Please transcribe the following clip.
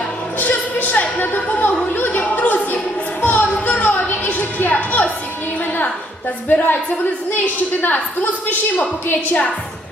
Що спішать на допомогу людям друзі, спорт, здоров'я і життя. Ось їхні імена. Та збираються вони знищити нас, тому спішімо, поки є час.